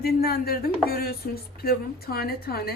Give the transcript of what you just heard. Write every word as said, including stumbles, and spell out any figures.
Dinlendirdim. Görüyorsunuz pilavım tane tane.